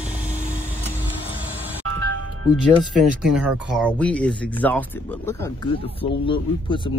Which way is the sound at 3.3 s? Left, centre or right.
Centre.